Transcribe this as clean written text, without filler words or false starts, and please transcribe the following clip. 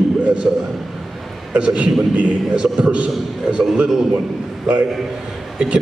As a human being, as a person, as a little one, right? It can